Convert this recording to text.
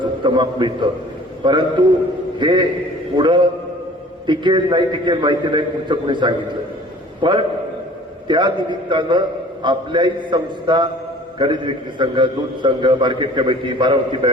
चुकतं माप मिळतं. परंतु हे पुढं टिकेल नाही टिकेल माहिती नाही, पुढचं कोणी सांगितलं. पण त्या निमित्तानं आपल्याही संस्था, खरेदी विक्री संघ, दूध संघ, market committee, Baramati bank.